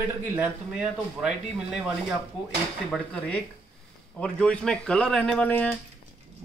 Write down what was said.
Metre की length में है, तो वैरायटी मिलने वाली है आपको एक से बढ़कर एक। और जो इसमें कलर रहने वाले हैं।